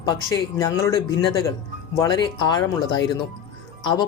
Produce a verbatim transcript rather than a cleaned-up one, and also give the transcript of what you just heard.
പക്ഷേ ഞങ്ങളുടെ ഭിന്നതകൾ വളരെ ആഴമുള്ളതായിരുന്നു. അവ.